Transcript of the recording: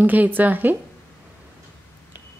घ्यायचं आहे.